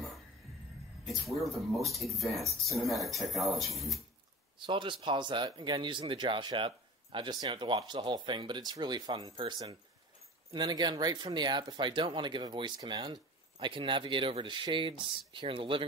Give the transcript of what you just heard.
It's where the most advanced cinematic technology. So I'll just pause that, again, using the Josh app. I just have to watch the whole thing, but it's really fun in person. And then again, right from the app, if I don't want to give a voice command, I can navigate over to Shades here in the living